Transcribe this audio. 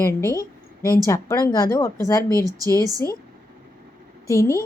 అండి. నేను చెప్పడం కాదు, ఒక్కసారి మీరు చేసి తిని.